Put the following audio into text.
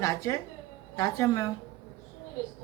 낮에? 낮에면.